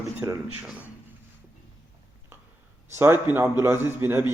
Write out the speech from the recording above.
Bitirelim inşallah. Said bin Abdülaziz bin Ebi.